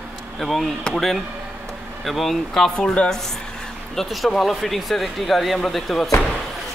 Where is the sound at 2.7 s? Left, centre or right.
Centre.